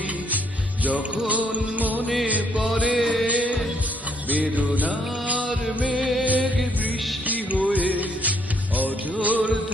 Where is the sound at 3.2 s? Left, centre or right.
Right.